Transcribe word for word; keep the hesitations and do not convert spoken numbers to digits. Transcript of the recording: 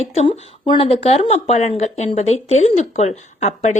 அனைத்தும் உனது கர்ம பலன்கள் என்பதை தெரிந்து கொள். அப்படி.